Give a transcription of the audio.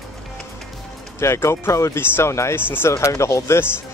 Yeah, GoPro would be so nice instead of having to hold this.